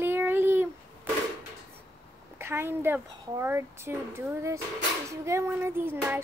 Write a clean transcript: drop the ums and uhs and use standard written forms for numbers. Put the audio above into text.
Clearly kind of hard to do this. If you get one of these knives.